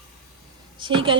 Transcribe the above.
সেই।